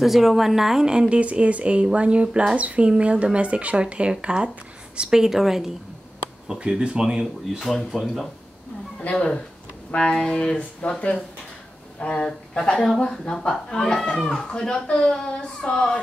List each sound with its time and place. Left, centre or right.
0.0 s speech: centre; by 2.2 s right
2.2 s speech: centre
2.5 s speech: right
7.6 s a woman's voice: centre
9.1 s a woman's voice: left